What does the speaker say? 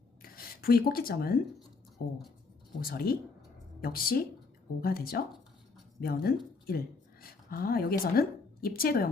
V 꼭지점은 5, 모서리 역시 5가 되죠. 면은 1. 아, 여기에서는 입체도형.